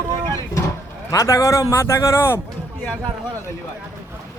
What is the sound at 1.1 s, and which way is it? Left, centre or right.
A man's voice, left.